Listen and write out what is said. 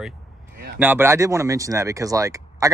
Yeah. No, but I did want to mention that because, like, I got